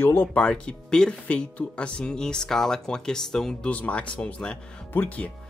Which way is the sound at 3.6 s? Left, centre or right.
Left.